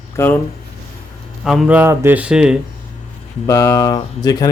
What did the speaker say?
কারণ আমরা দেশে বা যেখানে।